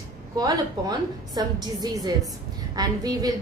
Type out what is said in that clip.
call upon some diseases, and we will